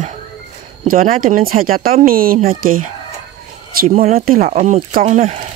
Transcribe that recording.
Rồi nay tụi mình xài cho tao mì nó chị chỉ mua nó từ là ở mực con nè.